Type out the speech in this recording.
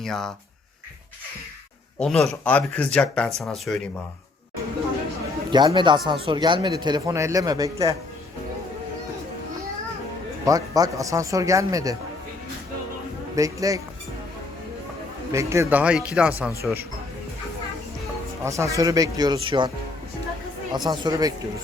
Ya. Onur abi kızacak, ben sana söyleyeyim ha. Gelmedi asansör, gelmedi. Telefonu elleme, bekle. Bak bak, asansör gelmedi. Bekle. Bekle, daha iki de asansör. Asansörü bekliyoruz şu an. Asansörü bekliyoruz.